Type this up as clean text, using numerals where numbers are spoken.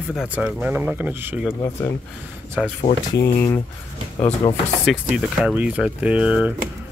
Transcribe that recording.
For that size, man. I'm not gonna just show you guys nothing. Size 14. Those are going for 60. The Kyrie's right there.